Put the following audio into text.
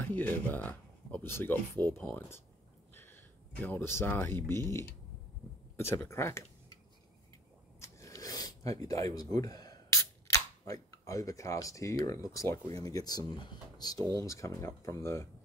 You've obviously got 4 pints. The old Asahi beer. Let's have a crack. Hope your day was good. Mate, overcast here, and looks like we're going to get some storms coming up from the